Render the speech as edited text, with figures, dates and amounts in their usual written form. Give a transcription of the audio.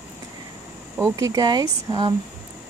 Okay guys.